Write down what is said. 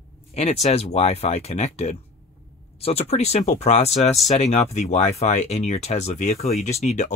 And it says Wi-Fi connected. So it's a pretty simple process setting up the Wi-Fi in your Tesla vehicle. You just need to